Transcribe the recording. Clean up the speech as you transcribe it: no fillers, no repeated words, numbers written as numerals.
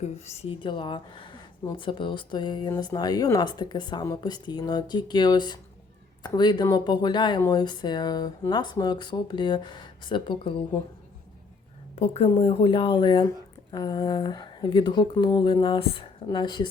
Всі діла. Ну, це просто, я не знаю. І у нас таке саме постійно. Тільки ось вийдемо, погуляємо і все. Насморк, соплі, все по кругу. Поки ми гуляли, відгукнули нас наші.